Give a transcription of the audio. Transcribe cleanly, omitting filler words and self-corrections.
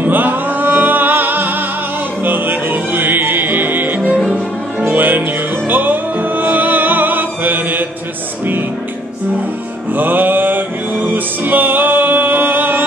Mouth a little weak when you open it to speak? Are you smart?